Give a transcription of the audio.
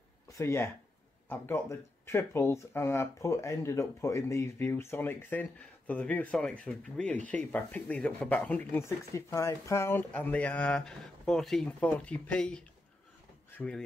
So yeah, I've got the triples and I ended up putting these ViewSonics in. So the ViewSonics were really cheap. I picked these up for about £165 and they are 1440p. It's really